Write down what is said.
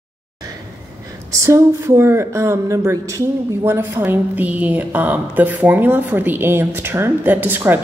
So for number 18, we want to find the formula for the anth term that describes